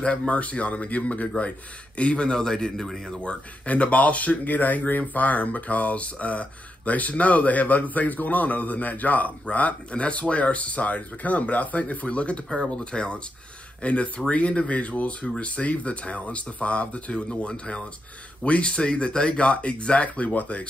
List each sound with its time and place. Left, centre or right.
0.3 s a man's voice: left; by 3.2 s centre
3.2 s a man's voice: left